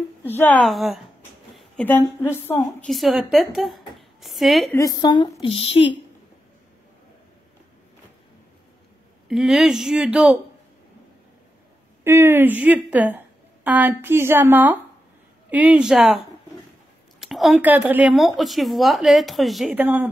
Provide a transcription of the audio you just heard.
Jarre. Et dans le son qui se répète, c'est le son J. Le judo, une jupe, un pyjama, une jarre. Encadre les mots où tu vois la lettre G. إذا.